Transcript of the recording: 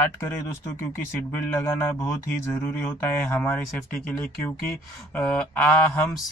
करें दोस्तों, क्योंकि सीट बेल्ट लगाना बहुत ही ज़रूरी होता है हमारे सेफ्टी के लिए, क्योंकि हम।